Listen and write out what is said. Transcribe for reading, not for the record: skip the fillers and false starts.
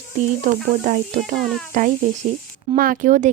ত্রিদ্রব্য দায়িত্বটা অনেকটাই বেশি। মাকেও।